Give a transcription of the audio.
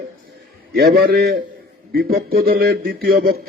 এবারে বিপক্ষ দলের দ্বিতীয় বক্তা।